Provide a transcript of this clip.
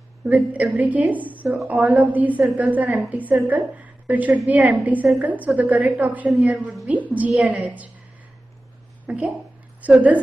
With every case, so all of these circles are empty circle, so it should be an empty circle. So the correct option here would be G and H. Okay, so this